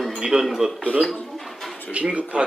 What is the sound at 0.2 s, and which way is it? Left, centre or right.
Speech, centre.